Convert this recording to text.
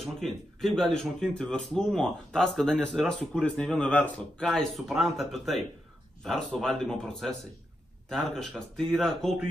Išmokinti? Kaip gali išmokinti verslumo tas, kada yra sukūręs ne vieno verslo? Ką jis supranta apie tai? Verslo valdymo procesai. Dar kažkas. Tai yra, kol tu